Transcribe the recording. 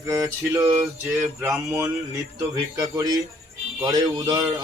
ছিল যে ব্রাহ্মণ নিত্য ভিক্ষা করে উদর।